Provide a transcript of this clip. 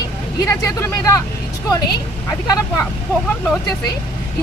ఈయన చేతుల మీద ఇచ్చుకొని అధికార ప్రోగ్రాంలో వచ్చేసి.